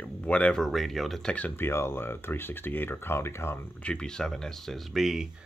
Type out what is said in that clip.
Whatever radio, the Tecsun PL 368 or Kodicom GP7 SSB.